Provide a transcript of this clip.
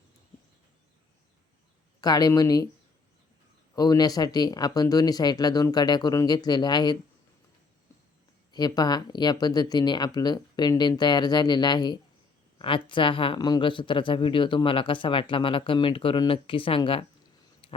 काळे मणी ओवण्यासाठी आपण दोन्ही साईडला दोन कड्या करून घेतलेल्या आहेत. हे पहा, या पद्धतीने आपलं पेंडेंट तयार झालेलं आहे. आजचा हा मंगळसूत्राचा व्हिडिओ तुम्हाला कसा वाटला मला कमेंट करून नक्की सांगा.